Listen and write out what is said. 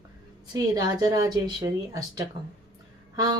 Shri Rajarajeshwari Ashtakam.